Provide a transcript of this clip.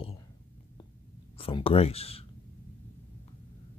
From grace.